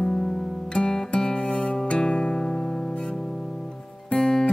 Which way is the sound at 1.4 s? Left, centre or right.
Left.